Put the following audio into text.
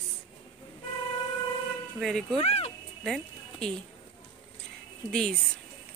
Very good. Then E. These.